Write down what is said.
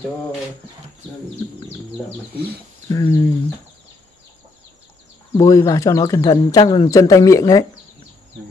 Cho nó lợ một tí. Ừ. Bôi vào cho nó cẩn thận, chắc là chân tay miệng đấy.